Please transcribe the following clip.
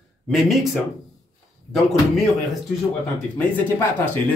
Mais mix, hein. Donc le mur, il reste toujours authentique. Mais ils n'étaient pas attachés.